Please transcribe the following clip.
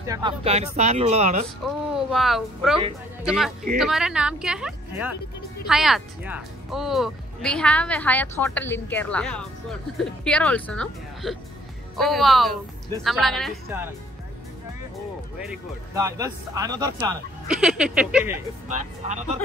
അഫ്ഗാനിസ്ഥാനിലുള്ളതാണ്. Oh wow, bro, തുമാരാ നാം ക്യാ high? Hayat. Oh, we have a Hayat hotel in Kerala. Yeah, of course. Here also, no? Oh wow. നമ്മളങ്ങനെ Oh, very good. This another channel. Okay. This man another.